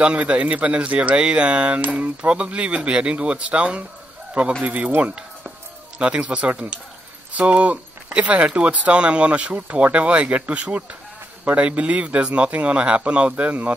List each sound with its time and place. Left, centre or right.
0.0 s speech: centre